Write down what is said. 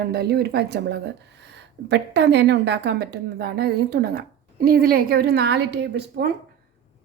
ഉണ്ടല്ലോ, ഒരു പച്ചമുളക്. പെട്ടെന്ന് തന്നെ ഉണ്ടാക്കാൻ പറ്റുന്നതാണ്. ഇനി തുടങ്ങാം. ഇനി ഇതിലേക്ക് ഒരു 4 ടേബിൾ സ്പൂൺ.